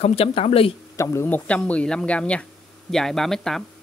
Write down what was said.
0.8 ly, trọng lượng 115g nha, dài 3m8.